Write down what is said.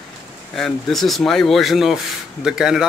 And this is my version of the Canada.